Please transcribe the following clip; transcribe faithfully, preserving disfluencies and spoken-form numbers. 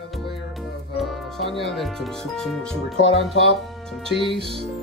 Another layer of uh, lasagna, then some, some, some ricotta on top, some cheese.